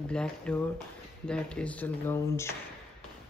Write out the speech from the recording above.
Black door, that is the lounge.